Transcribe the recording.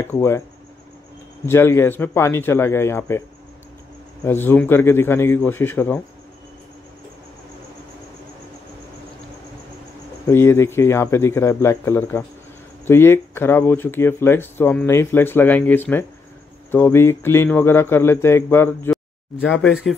हुआ है, जल गया, इसमें पानी चला गया। यहाँ पे मैं जूम करके दिखाने की कोशिश कर रहा हूँ। तो ये देखिए यहाँ पे दिख रहा है ब्लैक कलर का। तो ये ख़राब हो चुकी है फ्लेक्स, तो हम नई फ्लेक्स लगाएंगे इसमें। तो अभी क्लीन वगैरह कर लेते हैं एक बार, जो जहाँ पे इसकी।